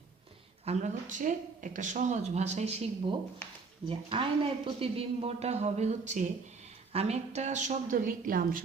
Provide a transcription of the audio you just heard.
আমরা হচ্ছে একটা সহজ ভাষায় শিখব যে আয়নায় প্রতিবিম্বটা হবে হচ্ছে, আমি একটা শব্দ লিখলাম।